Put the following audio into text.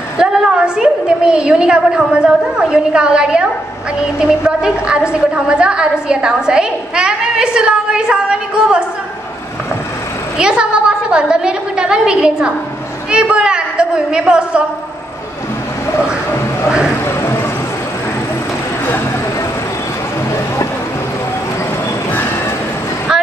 ल ल ल असिम, तिमी युनिकाको ठाउँमा जाऊ त, युनिका अगाडि आऊ, अनि तिमी प्रतीक आरुषीको ठाउँमा जाऊ, आरुषी यता आउँछ है। म्याम, यस्तो लङ्गडीसँग नि को बस्छ? योसँग बस्यो भने त मेरो खुट्टा पनि बिग्रिन्छ। त्यही भएर हामी त भुइँमै बस्छौँ।